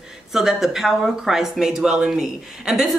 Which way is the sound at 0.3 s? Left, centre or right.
Centre.